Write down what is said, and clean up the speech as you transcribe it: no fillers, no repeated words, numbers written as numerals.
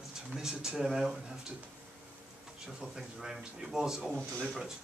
To miss a term out and have to shuffle things around. It was all deliberate.